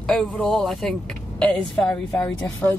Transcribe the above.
Overall, I think it is very, very different.